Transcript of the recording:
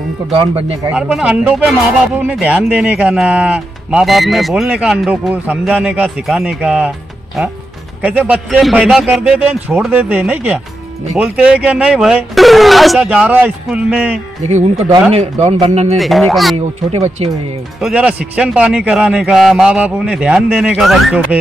उनको डॉन बनने का। अरे पण अंडों पे माँ बापों ने ध्यान देने का ना, माँ बाप ने बोलने का, अंडों को समझाने का, सिखाने का, हाँ? कैसे बच्चे पैदा कर देते हैं, छोड़ देते हैं, नहीं क्या? बोलते हैं कि नहीं भाई, अच्छा जा रहा है स्कूल में। लेकिन उनको डॉन बनना नहीं देने का नहीं, वो छोटे बच्चे हुए हैं। तो जरा शिक्षण पानी कराने का, माँ बापों ने ध्यान देने का बच्चों पे।